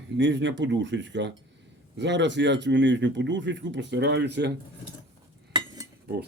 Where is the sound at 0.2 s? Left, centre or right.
Right.